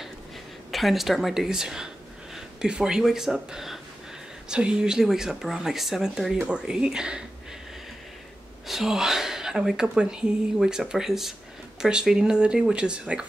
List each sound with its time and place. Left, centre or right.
0.7 s speech: centre
8.6 s speech: centre